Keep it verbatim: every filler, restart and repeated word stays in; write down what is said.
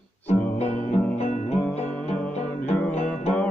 Someone your heart.